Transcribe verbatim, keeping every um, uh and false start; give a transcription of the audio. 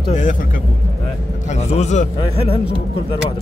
لا، في الكابوت. تحل زوزه. هاي حل حل نشوفوا كل دار واحدة.